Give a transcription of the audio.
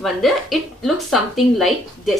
வந்து it looks something like this.